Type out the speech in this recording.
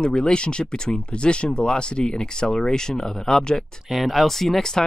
The relationship between position, velocity, and acceleration of an object. And I'll see you next time.